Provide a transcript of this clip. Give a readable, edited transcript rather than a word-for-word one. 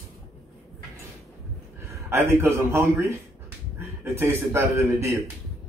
I think because I'm hungry, it tasted better than it did.